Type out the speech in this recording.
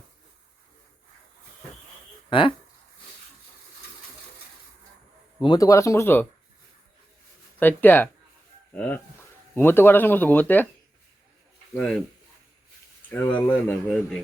হ্যাঁ, ঘুমোতে কটার সময় উঠছো? 4টা। হ্যাঁ। ঘুমোতে কটার সময় উঠছো ঘুমোতে? ভালো না।